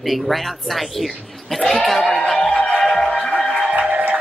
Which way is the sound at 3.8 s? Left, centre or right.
Right.